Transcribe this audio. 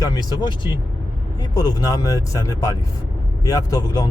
Miejscowości i porównamy ceny paliw. Jak to wygląda.